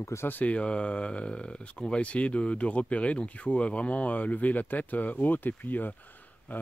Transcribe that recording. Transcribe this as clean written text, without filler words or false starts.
Donc ça, c'est ce qu'on va essayer de repérer. Donc il faut vraiment lever la tête haute et puis